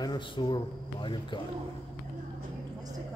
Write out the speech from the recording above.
Dinosaur might have gotten.